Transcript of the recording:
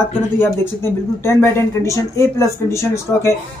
बात करें तो ये आप देख सकते हैं बिल्कुल 10/10 condition, A+ condition stock है।